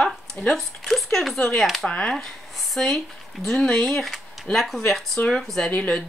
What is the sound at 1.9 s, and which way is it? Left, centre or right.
Speech, centre.